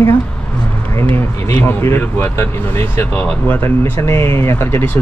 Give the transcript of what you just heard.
Nah, ini mobil buatan Indonesia, Ton. Buatan Indonesia nih yang kerja di